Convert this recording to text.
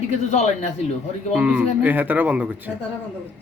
এদিকে তো জ্বলাই না ছিল, হরিকে বন্ধ ছিল। এই হেতারা বন্ধ করছে। তারা বন্ধ করছে।